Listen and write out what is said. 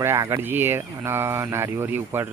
આપણે આગળ જઈએ અને નારિયેળી ઉપર.